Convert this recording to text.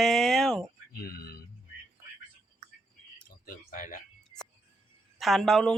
แล้ว ต้องเติมไฟแล้ว ถ่านเบาลง